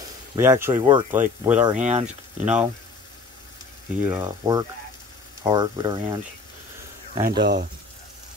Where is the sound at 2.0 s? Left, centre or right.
Centre.